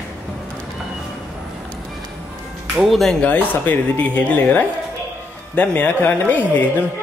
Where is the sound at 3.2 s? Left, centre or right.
Left.